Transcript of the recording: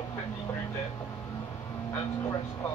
50 through dip, and crest.